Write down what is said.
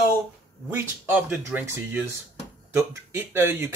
Know which of the drinks you use. Either you